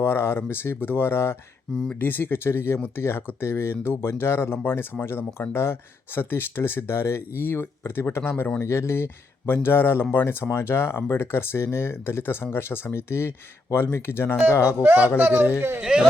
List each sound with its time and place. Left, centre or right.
0.0 s speech: left
1.7 s speech: centre
2.0 s speech: left
14.8 s speech: right
15.8 s speech: centre